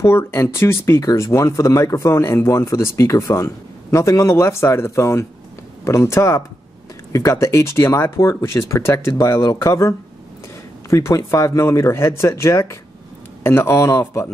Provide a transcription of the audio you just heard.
Port and two speakers, one for the microphone and one for the speakerphone. Nothing on the left side of the phone, but on the top, we've got the HDMI port, which is protected by a little cover, 3.5 millimeter headset jack, and the on-off button.